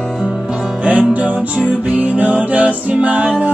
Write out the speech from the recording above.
And don't you be no dusty miner.